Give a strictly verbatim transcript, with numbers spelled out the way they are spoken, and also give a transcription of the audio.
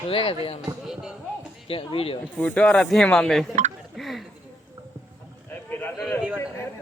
నువ్వే కదా video. Photo రతీమంది.